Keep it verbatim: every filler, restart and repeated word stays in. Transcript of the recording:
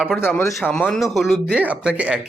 তারপরে তার মধ্যে সামান্য হলুদ দিয়ে আপনাকে এক।